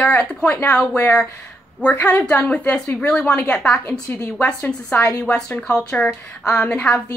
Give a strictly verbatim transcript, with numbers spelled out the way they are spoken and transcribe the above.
Are at the point now where we're kind of done with this. We really want to get back into the Western society, Western culture, um, and have the